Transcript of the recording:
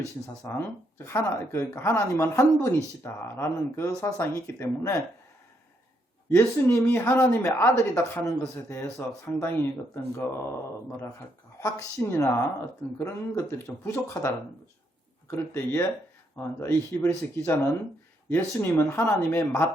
사상, 즉 하나님은 한 분이시다라는 그 사상이 있기 때문에 예수님이 하나님의 아들이다 하는 것에 대해서 상당히 어떤 그 뭐라 할까, 확신이나 어떤 그런 것들이 좀 부족하다는 거죠. 그럴 때에 이 히브리서 기자는 예수님은 하나님의